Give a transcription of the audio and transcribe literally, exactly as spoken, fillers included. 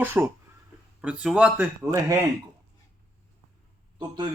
Прошу працювати легенько. Тобто.